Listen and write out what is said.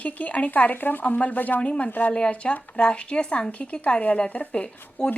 सांख्यिकी आणि कार्यक्रम अंमलबजावणी मंत्रालयाच्या राष्ट्रीय सांख्यिकी कार्यालयातर्फे.